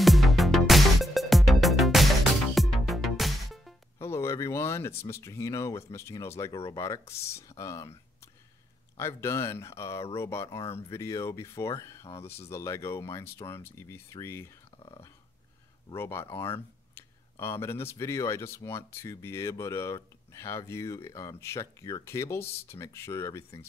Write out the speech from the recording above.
Hello everyone, it's Mr. Hino with Mr. Hino's LEGO Robotics. I've done a robot arm video before. This is the LEGO Mindstorms EV3 robot arm. But in this video, I just want to be able to have you check your cables to make sure everything's